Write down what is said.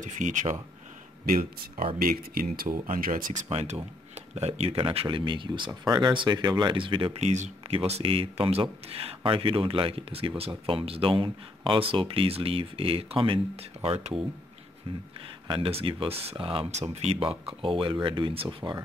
Feature built or baked into Android 6.2 that you can actually make use of. Alright guys, so if you have liked this video, please give us a thumbs up, or if you don't like it, just give us a thumbs down. Also, please leave a comment or two and just give us some feedback how well we are doing so far.